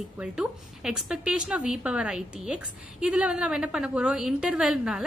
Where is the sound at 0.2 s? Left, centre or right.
Centre.